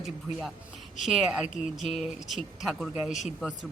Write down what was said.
ভূঁইয়া, সে আর কি যে ঠাকুরগাঁয়ে শীতবস্ত্র।